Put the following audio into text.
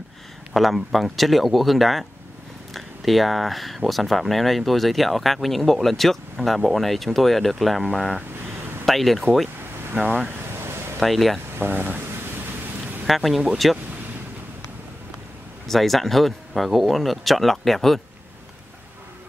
và làm bằng chất liệu gỗ hương đá. Thì bộ sản phẩm này hôm nay chúng tôi giới thiệu khác với những bộ lần trước là bộ này chúng tôi được làm tay liền khối. Đó, tay liền và khác với những bộ trước, dày dặn hơn và gỗ được chọn lọc đẹp hơn.